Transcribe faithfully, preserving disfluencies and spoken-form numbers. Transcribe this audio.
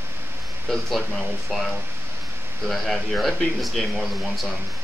Because it's like my old file that I had here. I've beaten this game more than once on.